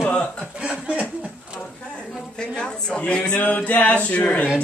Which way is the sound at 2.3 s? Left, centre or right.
Centre.